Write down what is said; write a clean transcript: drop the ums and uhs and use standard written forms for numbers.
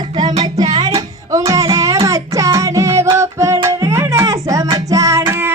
சமச்சானே, உங்களை மச்சானே கூப்பிடுறேன் சமச்சானே.